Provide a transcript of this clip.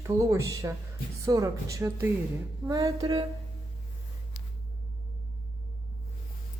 Площа 44 метри.